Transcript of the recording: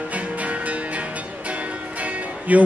You're